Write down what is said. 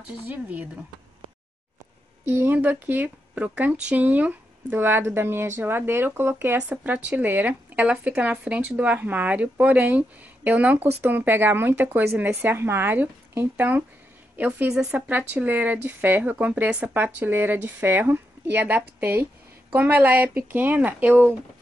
De vidro. E indo aqui pro cantinho, do lado da minha geladeira, eu coloquei essa prateleira. Ela fica na frente do armário, porém, eu não costumo pegar muita coisa nesse armário, então eu fiz essa prateleira de ferro, eu comprei essa prateleira de ferro e adaptei. Como ela é pequena, eu